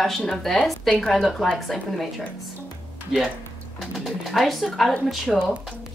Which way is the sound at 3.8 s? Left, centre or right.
Centre.